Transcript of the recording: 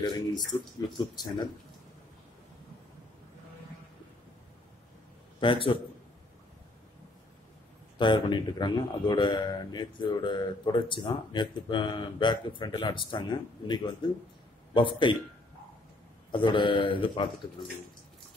Tailoring Institute YouTube channel. Patch work தயார் பண்ணிட்டு இருக்கிறாங்க. அதோட நேற்றோட தொடர்ச்சி தான். நேற்று பேக்கு ஃப்ரண்டெல்லாம் அடிச்சிட்டாங்க. இன்றைக்கி வந்து பஃப் கை அதோட இது பார்த்துட்டு இருக்காங்க.